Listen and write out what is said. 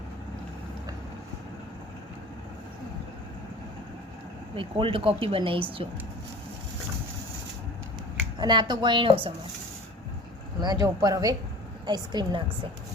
ભાઈ, cold coffee બનાવીશ જો. અને આ તો ગયણો સમય. જો ઉપર હવે આઈસ્ક્રીમ નાખશે.